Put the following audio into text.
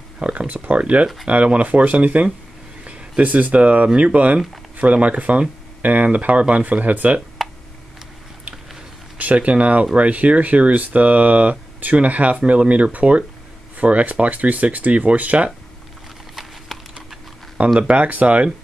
How it comes apart yet. I don't want to force anything. This is the mute button for the microphone and the power button for the headset. Checking out right here, here is the 2.5 millimeter port for Xbox 360 voice chat. On the back side,